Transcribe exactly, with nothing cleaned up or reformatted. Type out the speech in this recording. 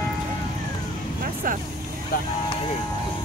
Basah. Tak. Okey.